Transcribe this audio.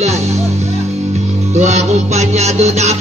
To akompanyado na.